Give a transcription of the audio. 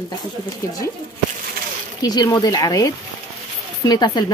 الداخل كيفاش كتجي، كيجي الموديل عريض، سميطات.